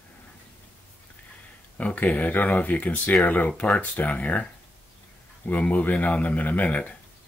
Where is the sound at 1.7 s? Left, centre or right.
Centre.